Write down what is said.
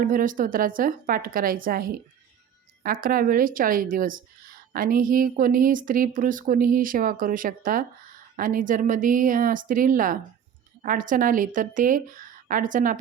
कालभैरव स्तोत्राचं पाठ करायचं आहे 11 वेळेस 40 दिवस. आणि ही कोणीही स्त्री पुरुष कोणीही सेवा करू शकता. आणि जर मधी स्त्रीला अडचण आली तर ते अडचण.